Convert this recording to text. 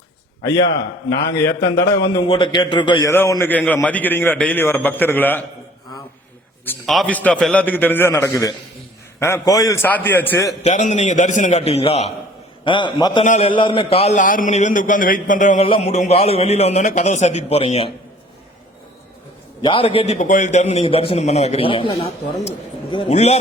ஐயா, நாங்க எத்தனை தடவை வந்து உங்ககிட்ட கேட்டிருக்கோம், ஏதோ ஒண்ணுக்கு எங்களை மதிக்கிறீங்களா? டெய்லி வர பக்தர்களை ஆபீஸ் ஸ்டாஃப் எல்லாத்துக்கும் தெரிஞ்சுதான் நடக்குது. கோயில் சாத்தியாச்சு, திறந்து நீங்க தரிசனம் காட்டுவீங்களா? மத்த நாள் எல்லாருமே காலைல 6 மணில இருந்து உட்கார்ந்து வெயிட் பண்றவங்க எல்லாம் உங்க ஆளு வெளியில வந்தோடனே கதவை சாத்திட்டு போறீங்க. யாரை கேட்டு இப்ப கோயில் திறந்து நீங்க தரிசனம் பண்ண வைக்கிறீங்க? நான் திறந்து உள்ள.